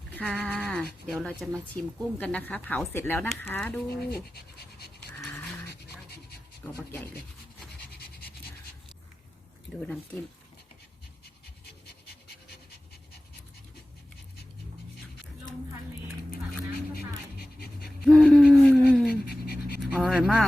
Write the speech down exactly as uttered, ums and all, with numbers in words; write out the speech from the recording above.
ค่ะ เดี๋ยวเราจะมาชิมกุ้งกันนะคะ เผาเสร็จแล้วนะคะ ดู ตัวบักใหญ่เลย ดูน้ำจิ้ม ลงทะเลสัตว์น้ำก็ตาย อืม อร่อยมาก